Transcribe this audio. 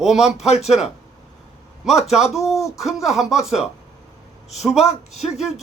58,000원. 마 자두 큰 거 한 박스, 수박 10kg.